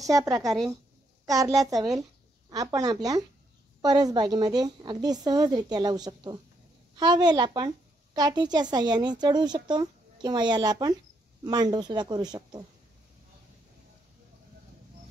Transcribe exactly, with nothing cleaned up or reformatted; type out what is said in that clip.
अशा प्रकारे कारल्याचा वेल आपण आपल्या परसबागेमध्ये अगदी सहजरित्या लावू शकतो. हा वेल आपण काठीच्या साहाय्याने चढवू शकतो किंवा याला आपण मांडवसुद्धा करू शकतो.